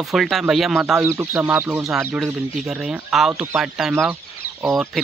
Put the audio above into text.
Full time भैया मत आओ यूट्यूब से, हम आप लोगों से हाथ जोड़ के विनती कर रहे हैं, आओ तो पार्ट टाइम आओ और फिर।